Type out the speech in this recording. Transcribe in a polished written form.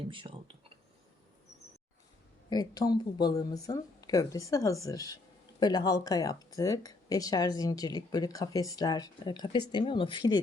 Oldu. Evet, tombul balığımızın gövdesi hazır. Böyle halka yaptık. Beşer zincirlik böyle kafesler, kafes demiyorum da file.